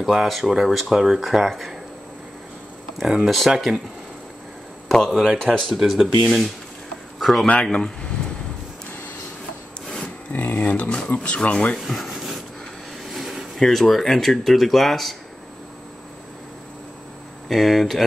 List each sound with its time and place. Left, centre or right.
0.0 s speech: centre
3.3 s speech: centre
4.8 s a sound: centre
5.4 s speech: centre
5.8 s speech: centre
7.7 s speech: left
10.3 s speech: left
11.8 s rub: centre
13.0 s a sound: centre
13.6 s speech: centre
17.5 s speech: centre